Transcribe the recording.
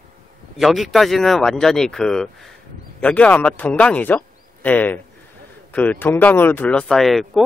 여기까지는 완전히 여기가 아마 동강이죠? 네. 그 동강으로 둘러싸여 있고.